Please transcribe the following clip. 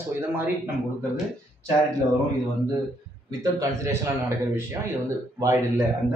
So இதை மாதிரி நம்ம கொடுக்குறது சேரிட்டியில் வரும். இது வந்து வித்தவுட் கன்சிடரேஷனாக நடக்கிற விஷயம். இது வந்து வாய்டு இல்லை. அந்த.